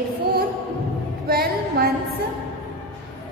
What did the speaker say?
Therefore, 12 months.